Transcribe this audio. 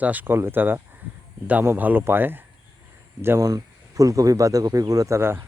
চাষ করলে তারা দামও ভালো পায়। যেমন ফুলকপি, বাঁধাকপিগুলো তারা।